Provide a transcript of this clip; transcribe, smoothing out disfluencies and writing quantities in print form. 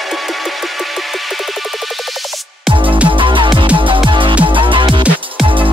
(no speech)